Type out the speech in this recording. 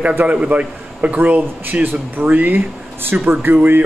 I've done it with like a grilled cheese with brie, super gooey.